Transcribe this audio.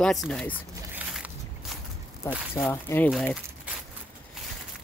That's nice. But anyway.